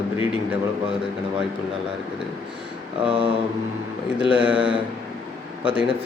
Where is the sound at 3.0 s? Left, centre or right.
Right.